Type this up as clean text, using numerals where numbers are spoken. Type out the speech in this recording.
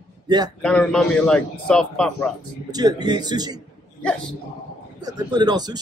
Yeah. Kind of remind me of like soft Pop Rocks. But you eat sushi? Yes. They put it on sushi.